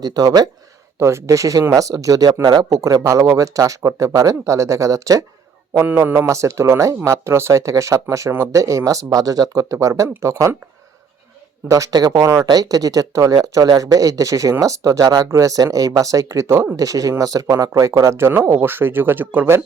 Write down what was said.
দিতে হবে। তো দেশি শিং মাছ যদি আপনারা পুকুরে ভালোভাবে চাষ করতে পারেন, তাহলে দেখা যাচ্ছে অন্য অন্য মাছের তুলনায় মাত্র 6 থেকে 7 মাসের মধ্যে এই মাছ বাজারজাত করতে পারবেন। তখন 10 থেকে 15টাই কেজিতে চলে আসবে এই দেশি শিং মাছ। তো যারা আগ্রহী আছেন এই বাছাইকৃত দেশি শিং মাছের পোনা ক্রয় করার জন্য অবশ্যই যোগাযোগ করবেন।